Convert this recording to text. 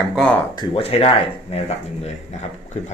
มก็ถือว่าใช้ได้ในระดับหนึ่งเลยนะครับขึ้น